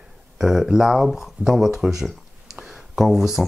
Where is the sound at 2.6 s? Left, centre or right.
Centre.